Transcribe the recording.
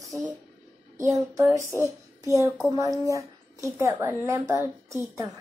Yang bersih biar kumannya tidak menempel di tangan.